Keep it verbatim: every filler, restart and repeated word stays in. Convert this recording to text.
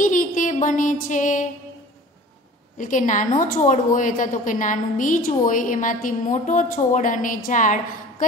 રીતે બને છે? એટલે કે નાનો છોડ હોય અથવા તો કે નાનું બીજ હોય, એમાંથી મોટો છોડ અને ઝાડ.